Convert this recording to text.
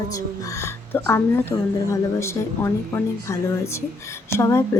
আছো। তো আমিও তোমাদের ভালোবাসায় অনেক অনেক ভালো আছি। সবাই।